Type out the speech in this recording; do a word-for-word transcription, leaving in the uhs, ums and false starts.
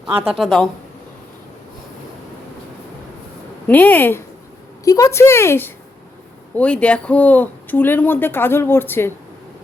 আতাটা দাও। নে, কি করছিস? ওই দেখো চুলের মধ্যে কাজল পড়ছে।